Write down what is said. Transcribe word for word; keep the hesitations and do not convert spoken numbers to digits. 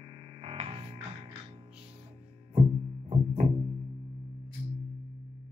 (no speech)